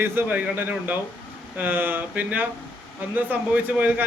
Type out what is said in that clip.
വൈകാണ്ട് തന്നെ ഉണ്ടാവും. പിന്നെ അന്ന് സംഭവിച്ചു പോയ.